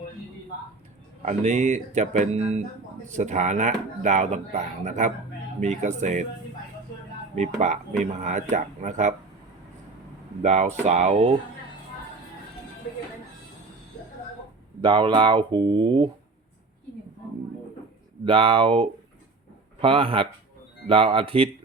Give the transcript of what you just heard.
อันนี้จะเป็นสถานะดาวต่างๆนะครับ มีเกษตร มีปะ มีมหาจักรนะครับ ดาวเสาร์ ดาวราหู ดาวพฤหัส ดาวอาทิตย์